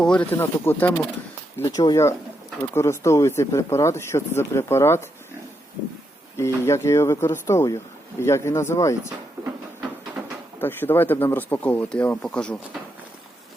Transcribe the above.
Поговорити на таку тему, для чого я використовую цей препарат, що це за препарат і як я його використовую, і як він називається. Так що давайте будемо розпаковувати, я вам покажу.